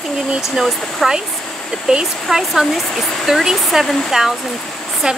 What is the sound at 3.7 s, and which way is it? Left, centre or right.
Speech, centre.